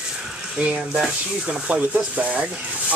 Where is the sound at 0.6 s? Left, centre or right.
Right.